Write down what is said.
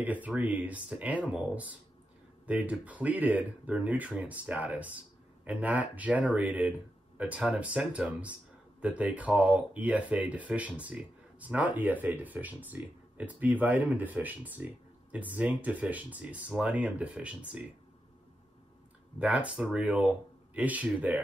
Omega-3s to animals, they depleted their nutrient status, and that generated a ton of symptoms that they call EFA deficiency. It's not EFA deficiency, it's B vitamin deficiency, it's zinc deficiency, selenium deficiency. That's the real issue there.